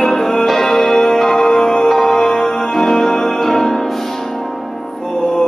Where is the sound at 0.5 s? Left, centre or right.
Centre.